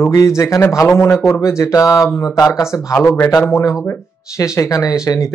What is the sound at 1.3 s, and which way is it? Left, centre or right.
Speech, left.